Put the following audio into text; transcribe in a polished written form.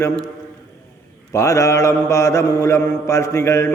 പാതാളം പാദമൂലം പാർഷ്ണികൾ.